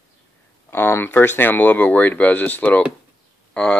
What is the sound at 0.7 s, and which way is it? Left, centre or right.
Speech, left.